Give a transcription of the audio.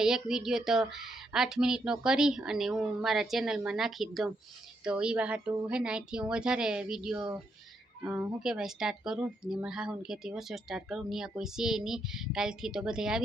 એક વિડીયો તો 8 મિનિટનો કરી અને હું મારા ચેનલમાં નાખી જ દઉં. તો એવા હાટું હે ને અહીંથી હું વધારે વિડીયો શું કહેવાય સ્ટાર્ટ કરું ને મારા હાહુને કહેતી ઓછો સ્ટાર્ટ કરું. ત્યાં કોઈ છે નહીં, કાલથી તો બધા આવી.